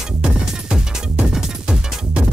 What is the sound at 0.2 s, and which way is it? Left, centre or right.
Music, centre.